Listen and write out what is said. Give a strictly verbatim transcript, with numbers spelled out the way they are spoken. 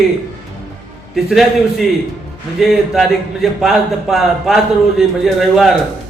तिसऱ्या दिवशी म्हणजे तारीख म्हणजे पाच पा पाच रोजी म्हणजे रविवार.